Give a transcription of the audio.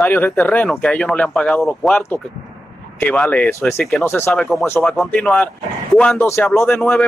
De terreno, que a ellos no le han pagado los cuartos que vale eso. Es decir, que no se sabe cómo eso va a continuar. Cuando se habló de 9